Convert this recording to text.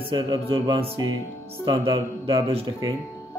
لەسەر absorbance ی ستاندارد دابەش دەکەین.